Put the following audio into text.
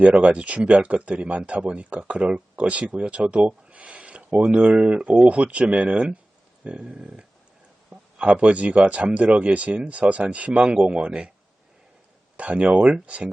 여러 가지 준비할 것들이 많다 보니까 그럴 것이고요. 저도 오늘 오후쯤에는 아버지가 잠들어 계신 서산 희망공원에 다녀올 생각.